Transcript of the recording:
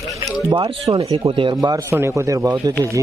1271, 1271 ભાવ થયો છે.